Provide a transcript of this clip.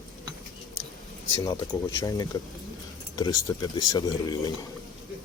Ціна такого чайника 350 гривень.